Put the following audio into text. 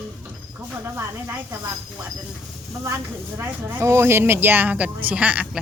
เขาบอกว่าในได้ แต่ว่ากวดเบาหวานขึ้นเท่าใดเท่าใด โอ้ เห็นเม็ดยาเฮาก็สิฮากแหละ